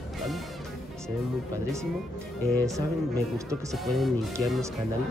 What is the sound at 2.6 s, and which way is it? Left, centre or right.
Speech, centre.